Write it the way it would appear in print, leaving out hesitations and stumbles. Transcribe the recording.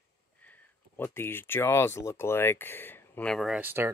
What these jaws look like whenever I start